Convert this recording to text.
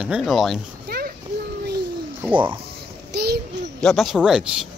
We're in a line. That line. For what? Yeah, that's for reds.